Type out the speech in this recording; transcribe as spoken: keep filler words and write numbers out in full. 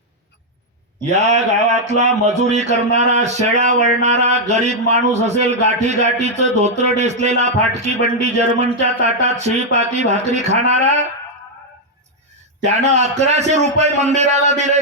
या गावातला मजुरी करणारा, शेळ्या वळणारा गरीब माणूस असेल, गाठी गाठीचं धोत्र नेसलेला, फाटकी बंडी जर्मनच्या ताटात शिळीपाकी भाकरी खाणारा, त्यानं अकराशे रुपये मंदिराला दिले.